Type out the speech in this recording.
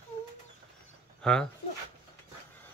Huh?